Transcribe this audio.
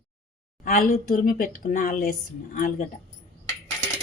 ఆలు తురిమి పెట్టుకున్న ఆలు వేస్తున్నా, ఆలుగడ్డ.